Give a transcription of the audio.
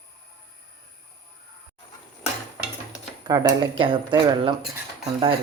കടലയ്ക്കകത്തെ വെള്ളം ഉണ്ടായിരുന്നു.